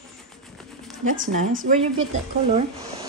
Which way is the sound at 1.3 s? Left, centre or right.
Right.